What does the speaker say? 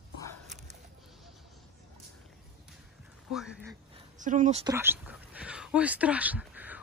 Ой, ой, все равно страшно как. Ой, страшно.